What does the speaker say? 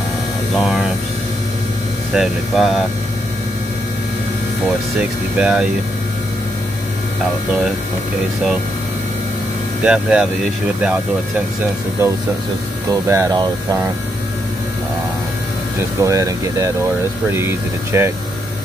Alarms, 75, 460 value. Outdoor. Okay, so definitely have an issue with the outdoor temp sensor. Those sensors go bad all the time. Just go ahead and get that order. It's pretty easy to check.